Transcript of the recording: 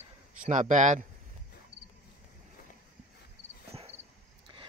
It's not bad.